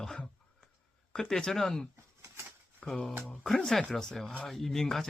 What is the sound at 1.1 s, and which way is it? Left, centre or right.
Speech, centre.